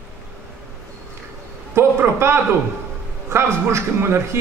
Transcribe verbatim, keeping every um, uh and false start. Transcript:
Po propadu Habsburške monarhije.